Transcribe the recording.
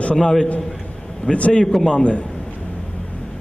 Що навіть від цієї команди.